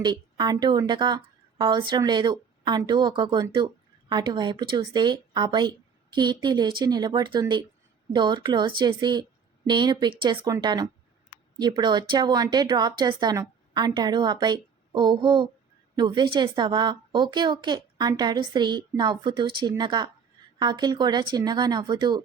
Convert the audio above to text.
అంటూ ఉండగా అవసరం లేదు అంటూ ఒక గొంతు. అటువైపు చూస్తే అభయ్. కీర్తి లేచి నిలబడుతుంది. డోర్ క్లోజ్ చేసి నేను పిక్ చేసుకుంటాను, ఇప్పుడు వచ్చావు అంటే డ్రాప్ చేస్తాను అంటాడు అభయ్. ఓహో, నువ్వే చేస్తావా? ఓకే ఓకే అంటాడు శ్రీ నవ్వుతూ చిన్నగా. అఖిల్ కూడా చిన్నగా నవ్వుతూ.